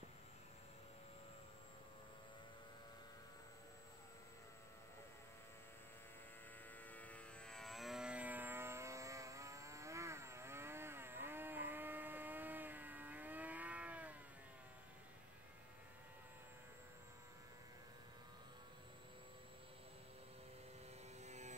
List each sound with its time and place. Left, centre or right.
6.9 s vehicle: centre
21.2 s mains hum: right